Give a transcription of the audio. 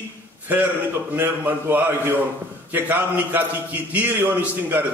Φέρνει το Πνεύμα το Άγιον και κάνει κατοικητήριον στην καρδία.